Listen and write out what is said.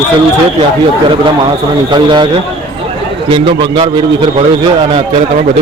ઘૂસેલું છે, ત્યાંથી અત્યારે બધા માણસોને નીકાળી રહ્યા છે. પ્લેનનો ભંગાર વેરવિખેર પડ્યો છે અને અત્યારે તમે બધે.